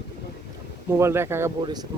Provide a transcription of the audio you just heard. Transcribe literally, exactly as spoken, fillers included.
মোবাইলটা একা একা বলেছে।